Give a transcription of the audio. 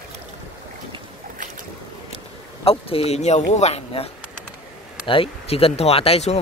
Ốc thì nhiều vô vàn nhá. Đấy, chỉ cần thò tay xuống.